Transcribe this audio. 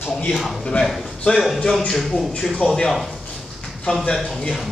同一行，对不对？所以我们就用全部去扣掉他们在同一行。